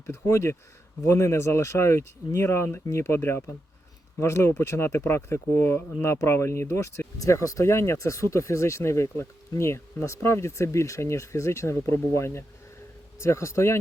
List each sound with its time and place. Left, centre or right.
0.0 s speech: left